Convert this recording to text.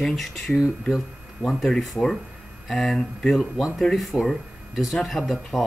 Change to Bill 134, and Bill 134 does not have the clause.